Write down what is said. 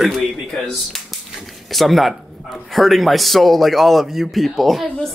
Because I'm not hurting my soul like all of you people.